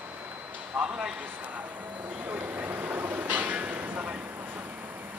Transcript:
危ないですから、黄色い点字ブロックまでお下がりください。